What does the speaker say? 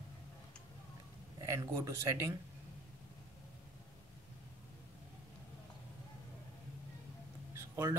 and go to setting. Scroll